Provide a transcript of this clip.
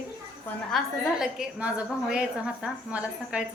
पण असं झालं की माझा भाऊ यायचा होता मला सकाळीच.